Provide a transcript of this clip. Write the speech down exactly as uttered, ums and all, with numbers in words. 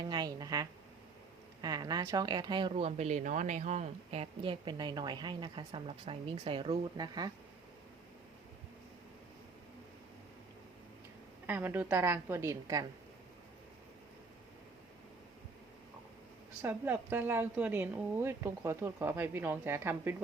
ยังไงนะคะ อ่าหน้าช่องแอดให้รวมไปเลยเนาะในห้องแอดแยกเป็นหน่อยๆให้นะคะสำหรับสายวิ่งสายรูดนะคะ อ่ามาดูตารางตัวเด่นกัน สำหรับตารางตัวเด่นอุ้ยตรงขอโทษขออภัยพี่น้องจ๋าทำไปด้วย